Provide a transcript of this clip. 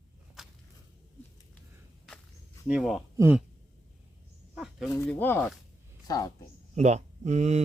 นี่บ่ อืม อ่ะถึงอยู่ว่า20 ต้น บ่